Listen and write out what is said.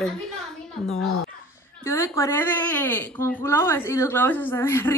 No. Yo decoré con globos y los globos están ahí arriba.